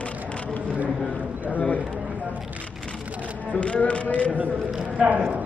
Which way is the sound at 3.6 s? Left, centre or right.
Left.